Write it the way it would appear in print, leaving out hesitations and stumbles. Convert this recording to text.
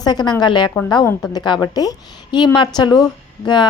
అపశకనంగా లేకుండా ఉంటుంది. కాబట్టి ఈ మచ్చలు.